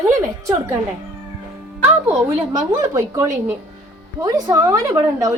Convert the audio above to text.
നിങ്ങൾ വെച്ചൊടുക്കണ്ടേ? ആ പോവൂല, മങ്ങൾ പൊയ്ക്കോളി. ഇനി ഒരു സാധനം ഇവിടെ ഉണ്ടാവൂല.